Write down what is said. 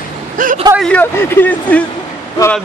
Ai,